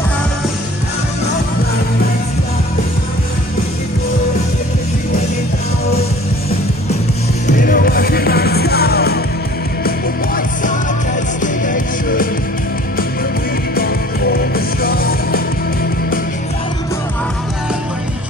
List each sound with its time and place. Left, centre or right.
7.4 s music: left
13.7 s music: left